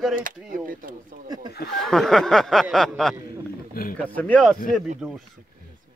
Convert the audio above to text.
I tri ovdje. Kad sam ja sebi dušu.